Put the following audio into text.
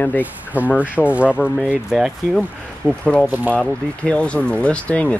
And a commercial Rubbermaid vacuum. We'll put all the model details in the listing.